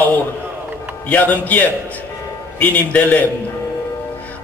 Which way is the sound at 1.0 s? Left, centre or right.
Centre.